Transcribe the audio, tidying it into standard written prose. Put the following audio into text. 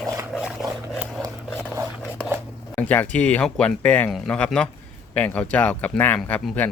หลังจากที่เขากวนแป้งเนาะครับเนาะแป้งข้าวเจ้ากับน้ำครับเพื่อน